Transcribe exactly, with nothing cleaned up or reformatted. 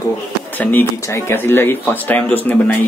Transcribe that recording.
को सन्नी की चाय कैसी लगी? फर्स्ट टाइम जो उसने बनाई।